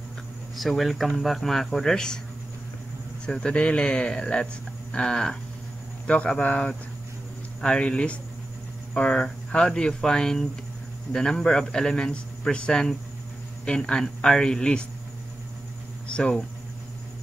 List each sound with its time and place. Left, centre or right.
0.6 s speech: centre
3.3 s a man's voice: centre
16.1 s speech: centre